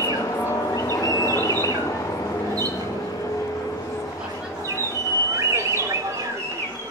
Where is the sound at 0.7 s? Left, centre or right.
Left.